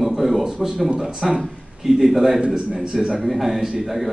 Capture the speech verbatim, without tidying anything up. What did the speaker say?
の声を少しでもたくさん聞いていただいてですね、政策に反映していただければ。